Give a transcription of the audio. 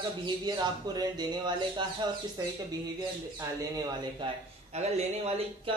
का बिहेवियर आपको रेंट देने वाले का है और किस तरीके का बिहेवियर लेने वाले का है। अगर लेने वाले का